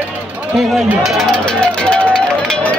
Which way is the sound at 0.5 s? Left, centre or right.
Centre.